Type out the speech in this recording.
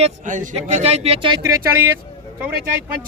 41, 42, 43, 44, 45.